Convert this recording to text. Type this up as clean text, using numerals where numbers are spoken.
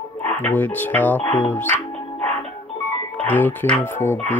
Which hoppers looking for.